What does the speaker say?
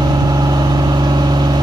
(no speech)